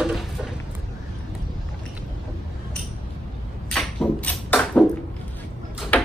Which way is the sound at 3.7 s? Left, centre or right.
Centre.